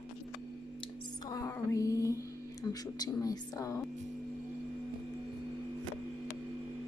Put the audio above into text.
Sorry, I'm shooting myself.